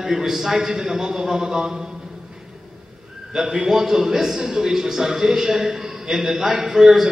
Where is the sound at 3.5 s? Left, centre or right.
Centre.